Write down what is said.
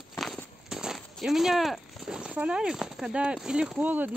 И у меня фонарик, когда или холодно,